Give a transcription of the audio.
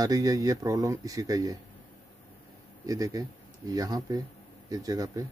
आ रही है, ये प्रॉब्लम इसी का ही है। ये देखें यहाँ पे इस जगह पे।